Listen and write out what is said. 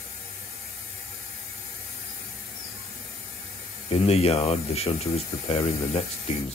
In the yard, the shunter is preparing the next Dean's